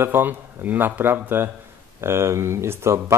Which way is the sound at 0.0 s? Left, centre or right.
Right.